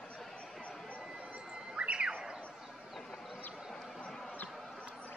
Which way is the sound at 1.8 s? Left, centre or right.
Right.